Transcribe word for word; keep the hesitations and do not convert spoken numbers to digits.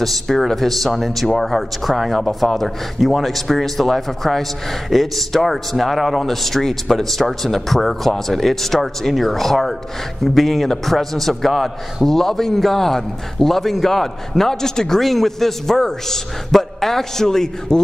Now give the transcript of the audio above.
The Spirit of His Son into our hearts, crying, Abba, Father. You want to experience the life of Christ? It starts not out on the streets, but it starts in the prayer closet. It starts in your heart, being in the presence of God, loving God, loving God. Not just agreeing with this verse, but actually